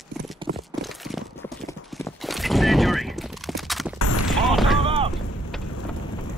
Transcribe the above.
Incendiary. Molotov out.